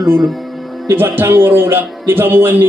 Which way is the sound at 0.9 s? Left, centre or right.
Right.